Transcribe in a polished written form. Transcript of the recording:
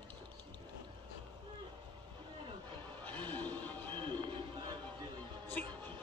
See.